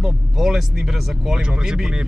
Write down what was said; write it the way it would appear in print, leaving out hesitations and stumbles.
Bolesni bre za kolima. Znači, u principu nije.